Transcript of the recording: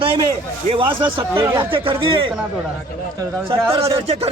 नाही मी हे वासर 70,000चे खरेदी आहे. 70,000चे.